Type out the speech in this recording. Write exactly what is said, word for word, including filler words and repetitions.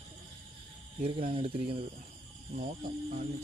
ഈർക്കിലാണ് എടുത്തിരിക്കുന്നത്. നോക്കാം. ആളിന്.